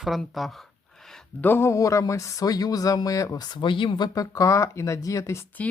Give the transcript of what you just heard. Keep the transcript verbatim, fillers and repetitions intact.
Фронтах. Договорами, союзами, своїм В П К і надіятись.